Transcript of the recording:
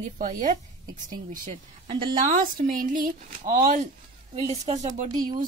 The fire extinguisher. And the last, mainly all we'll discuss about the use.